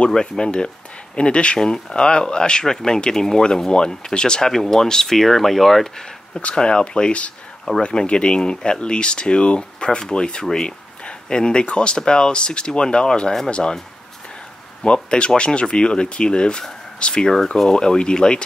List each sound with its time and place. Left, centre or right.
0.1 s speech: centre
6.3 s speech: centre
14.9 s speech: left